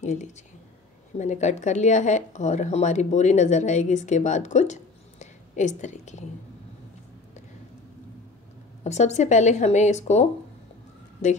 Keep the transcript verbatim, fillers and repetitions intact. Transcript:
ये लीजिए, मैंने कट कर लिया है और हमारी बोरी नज़र आएगी इसके बाद कुछ इस तरह की। अब सबसे पहले हमें इसको देखिए।